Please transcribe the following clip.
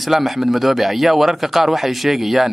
Islaam Axmed Madoobe ayaa wararka qaar waxay sheegayaan.